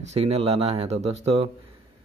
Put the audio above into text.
Signal लाना है। तो दोस्तों।